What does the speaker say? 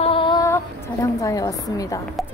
촬영장에 왔습니다.